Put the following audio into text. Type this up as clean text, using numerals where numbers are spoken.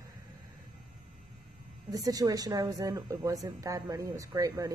The situation I was in, it wasn't bad money, it was great money.